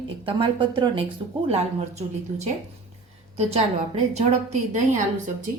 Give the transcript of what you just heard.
એક તમાલપત્ર અને એક સૂકું લાલ મરચું લીધું છે. તો ચાલો આપણે ઝડપથી દહીં આલુ સબ્જી.